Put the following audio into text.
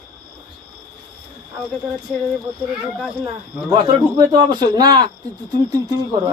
আমাকে তোরা ছেড়ে দে, বোতলে ঢোকাস না। বোতলে ঢুকবে তো অবশ্যই। না, তুমি তুমি তুমি করো।